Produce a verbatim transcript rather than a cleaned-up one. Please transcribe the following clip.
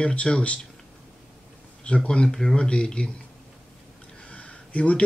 Мир целостен. Законы природы едины. И вот